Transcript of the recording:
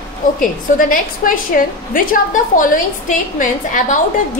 Okay, so the next question, which of the following statements about a